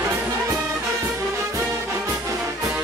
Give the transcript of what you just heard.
(no speech)